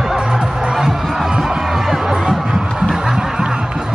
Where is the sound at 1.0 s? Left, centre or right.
Centre.